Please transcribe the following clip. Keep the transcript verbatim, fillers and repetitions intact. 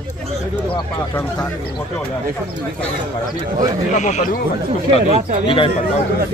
Liga aí pra cá.